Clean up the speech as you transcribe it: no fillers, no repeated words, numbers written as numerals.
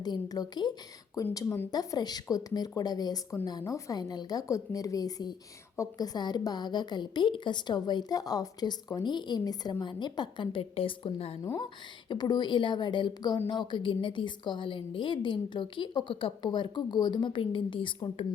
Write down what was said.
దీంట్లోకి కొంచెం అంతా ఫ్రెష్ కొత్తిమీర కూడా వేసుకున్నాను. ఫైనల్గా కొత్తిమీర వేసి ఒక్కసారి బాగా కలిపి ఇక స్టవ్ అయితే ఆఫ్ చేసుకొని ఈ మిశ్రమాన్ని పక్కన పెట్టేసుకున్నాను. ఇప్పుడు ఇలా వెడల్పుగా ఉన్న ఒక గిన్నె తీసుకోవాలండి. దీంట్లోకి ఒక కప్పు వరకు గోధుమ పిండిని తీసుకుంటున్నాను.